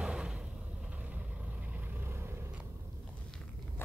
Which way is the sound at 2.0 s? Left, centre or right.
Right.